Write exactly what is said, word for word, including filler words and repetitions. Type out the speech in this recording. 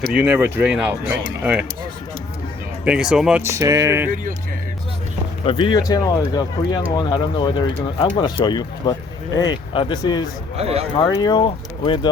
You never drain out, right? No, no. Okay. Thank you so much. And Video channel. My video channel is a Korean one. I don't know whether you're gonna. I'm gonna show you. But hey, uh, this is Mario with.